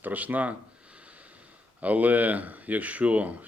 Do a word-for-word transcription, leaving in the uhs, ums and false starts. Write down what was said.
Страшна. Але якщо